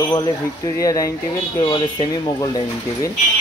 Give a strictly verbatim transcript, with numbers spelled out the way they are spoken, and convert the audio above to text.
বলে Victoria dining table, কেউ বলে semi Mughal dining table.